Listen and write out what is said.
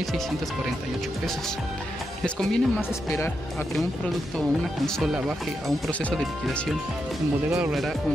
1,648 pesos. ¿Les conviene más esperar a que un producto o una consola baje a un proceso de liquidación en Bodega Aurrera o